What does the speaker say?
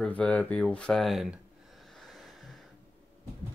Proverbial fan.